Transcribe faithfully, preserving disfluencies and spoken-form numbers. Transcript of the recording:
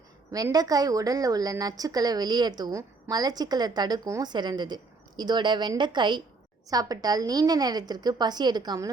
வெண்டைக்காய் உடலில் உள்ள நச்சுக்களை வெளியேற்றவும் மலச்சிக்கலை தடுக்கவும் சிறந்தது. இதோட வெண்டைக்காய் சாப்பிட்டால் நீண்ட நேரத்திற்கு பசி எடுக்காமலும்.